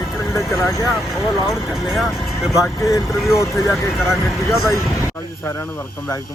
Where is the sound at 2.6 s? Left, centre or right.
Centre.